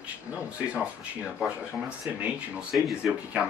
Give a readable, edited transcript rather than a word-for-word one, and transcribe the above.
Não sei se é uma frutinha, acho que é uma semente, não sei dizer o que que é.